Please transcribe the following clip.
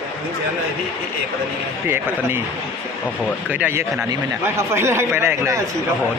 100,000เลยพี่เอกปัตตานีไง พี่เอกปัตตานี โอ้โห เคยได้เยอะขนาดนี้ไหมเนี่ย ไม่ครับไฟแรก ไฟแรกเลย โอ้โห